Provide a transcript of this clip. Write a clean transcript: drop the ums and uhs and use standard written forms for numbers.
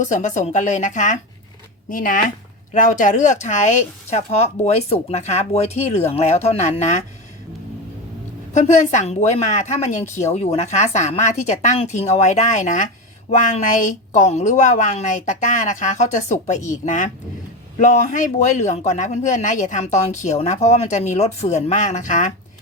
ส่วนผสมกันเลยนะคะ นี่นะ เราจะเลือกใช้เฉพาะบ๊วยสุกนะคะบ๊วยที่เหลืองแล้วเท่านั้นนะ เพื่อนๆสั่งบ๊วยมาถ้ามันยังเขียวอยู่นะคะ สามารถที่จะตั้งทิ้งเอาไว้ได้นะ วางในกล่องหรือว่าวางในตะกร้านะคะเขาจะสุกไปอีกนะ รอให้บ๊วยเหลืองก่อนนะเพื่อนๆนะอย่าทำตอนเขียวนะ เพราะว่ามันจะมีรสเฝื่อนมากนะคะ